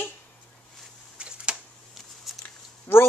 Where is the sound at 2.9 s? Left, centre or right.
Left.